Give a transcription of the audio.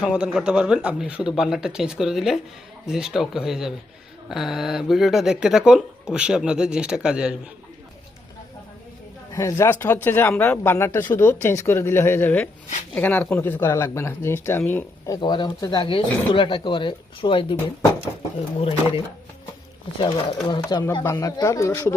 সমাধান করতে পারবেন। আপনি শুধু বার্নারটা চেঞ্জ করে দিলে জিনিসটা ওকে হয়ে যাবে। ভিডিওটা দেখতে থাকুন, অবশ্যই আপনাদের জিনিসটা কাজে আসবে। হ্যাঁ, জাস্ট হচ্ছে যে আমরা বার্নারটা শুধু চেঞ্জ করে দিলে হয়ে যাবে, এখানে আর কোনো কিছু করা লাগবে না। জিনিসটা আমি একেবারে হচ্ছে যে আগে চুলাটা একেবারে শোয়াই দিবেন ঘুরে ঘিরে হচ্ছে। আবার এবার হচ্ছে আমরা বার্নারটা শুধু।